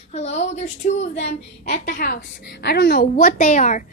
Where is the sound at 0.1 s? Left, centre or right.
Left.